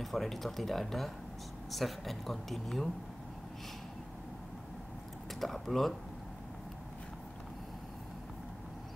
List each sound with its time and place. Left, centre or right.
0.0 s speech: centre
5.3 s speech: centre